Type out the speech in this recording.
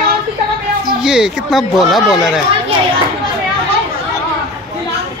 ये कितना बोला बॉलर है।